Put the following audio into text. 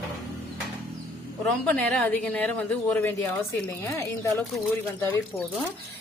ரொம்ப நேரம் அதிக நேரம் வந்து ஊற வேண்டிய அவசியம் இல்லைங்க. இந்த அளவுக்கு ஊறி வந்தாவே போதும்.